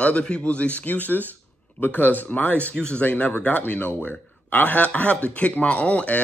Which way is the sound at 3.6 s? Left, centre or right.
Left.